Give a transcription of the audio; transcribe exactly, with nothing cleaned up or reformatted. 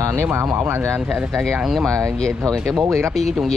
À, nếu mà không ổn là anh, anh sẽ, sẽ, sẽ nếu mà thường thì cái bố ghi lắp với cái chung.